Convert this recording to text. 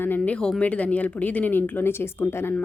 Home made ధనియాల పొడి. ఇది నేను ఇంట్లోనే చేసుకుంటాను.